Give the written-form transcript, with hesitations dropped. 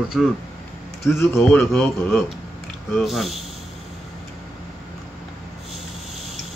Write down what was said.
是橘子口味的可口可乐，喝喝看。